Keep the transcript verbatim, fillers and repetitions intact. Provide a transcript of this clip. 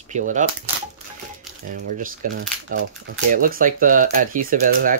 Peel it up, and we're just gonna, oh, okay, it looks like the adhesive has